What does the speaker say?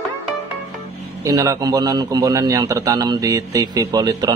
Inilah komponen-komponen yang tertanam di TV Polytron.